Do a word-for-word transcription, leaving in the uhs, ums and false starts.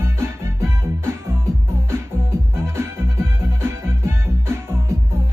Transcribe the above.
(no speech)